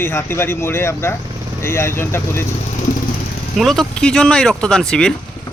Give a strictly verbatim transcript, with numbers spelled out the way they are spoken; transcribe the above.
এই হাতিবাড়ি মোড়ে আমরা এই আয়োজনটা করেছি। মূলত কী জন্য এই রক্তদান শিবির?